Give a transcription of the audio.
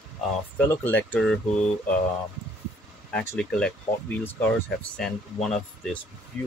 A fellow collector who actually collect Hot Wheels cars have sent one of this